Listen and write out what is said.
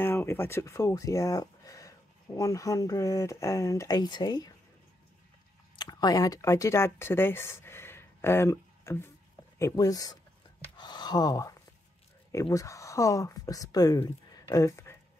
Now, if I took 40 out, 180. I did add to this. It was half a spoon of